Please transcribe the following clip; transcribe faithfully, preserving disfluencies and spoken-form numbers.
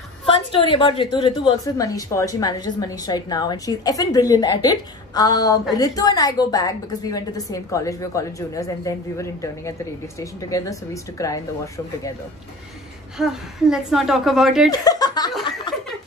Fun story about Ritu. Ritu works with Manish Paul. She manages Manish right now and she's effing brilliant at it. Um, Ritu and I go back because we went to the same college. We were college juniors and then we were interning at the radio station together. So we used to cry in the washroom together. Let's not talk about it.